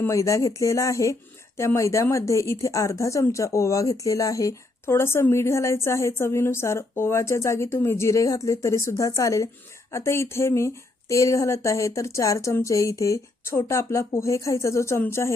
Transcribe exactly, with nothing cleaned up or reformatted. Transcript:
मैदा घेतलेला आहे. त्या मैद्यामध्ये इथे अर्धा चमचा ओवा घेतलेला आहे. थोडंसं मीठ घालायचं आहे चवीनुसार. ओव्याच्या जागी तुम्ही जिरे घातले तरीसुद्धा चालेल. आता इथे मी तेल घालत आहे, तर चार चमचे इथे छोटा आपला पोहे खायचा जो चमचा आहे.